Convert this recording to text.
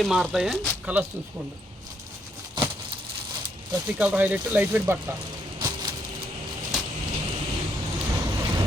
మారుతాయి. కలర్స్ చూసుకోండి. ప్రతి colour highlight, light weight బట్ట.